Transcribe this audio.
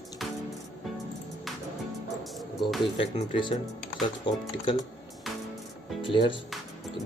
Go to effect and preset, search optical flares.